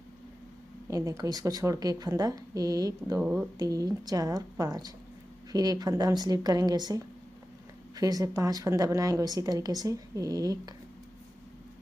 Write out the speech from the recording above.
ये देखो इसको छोड़ के एक फंदा, 1 2 3 4 5, फिर एक फंदा हम स्लिप करेंगे ऐसे, फिर से 5 फंदा बनाएंगे इसी तरीके से, 1।